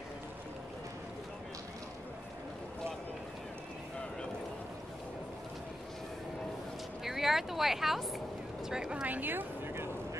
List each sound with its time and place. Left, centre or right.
7.1 s vehicle: centre
8.6 s speech: centre
9.0 s speech: right